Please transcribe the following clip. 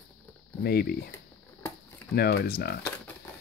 Maybe. No, it is not.